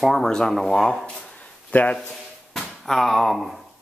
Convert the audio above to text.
Transformers on the wall that